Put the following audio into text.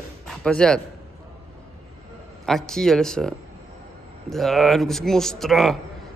Rapaziada, aqui, olha só. Ah, não consigo mostrar.